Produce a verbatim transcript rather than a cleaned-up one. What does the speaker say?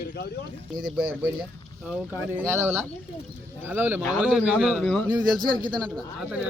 ఇది బ- బొల్లి. కానీ యాదవులా? యాదవులే మా వాళ్ళే మేము. నీకు తెలుసు కదా గీతనట్టుగా. అతని.